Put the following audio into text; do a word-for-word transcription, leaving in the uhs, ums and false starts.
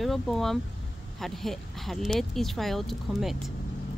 Jeroboam had, had led Israel to commit.